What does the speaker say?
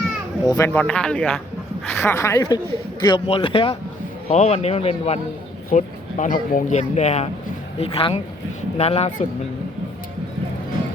โอ้แฟนบอลท่าเรือ หายไปเกือบหมดเลยฮะเพราะว่าวันนี้มันเป็นวันพุธตอน6 โมงเย็นด้วยฮะ อีกครั้งนั้นล่าสุดมัน